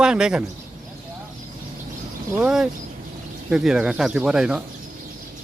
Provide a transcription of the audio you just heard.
ว่างได้คั่นน่ะ โอ้ย จังซี่ล่ะก็คาดสิบ่ได้เนาะ